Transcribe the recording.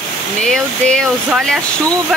Meu Deus, olha a chuva,